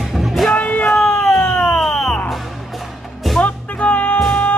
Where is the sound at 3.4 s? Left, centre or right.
Left.